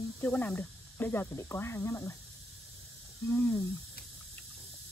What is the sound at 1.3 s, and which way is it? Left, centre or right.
Speech, left.